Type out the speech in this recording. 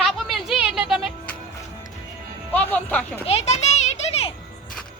આપો મિલજી એટલે તમે ઓમ ઓમ થશો. એ તો નહીં, એ તો નહીં.